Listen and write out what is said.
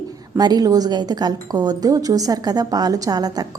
మరీ లూజ్గా అయితే కలుపుకోవద్దు. చూసారు కదా, పాలు చాలా తక్కువ.